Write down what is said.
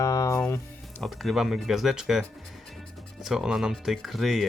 Odkrywamy gwiazdeczkę. Co ona nam tutaj kryje?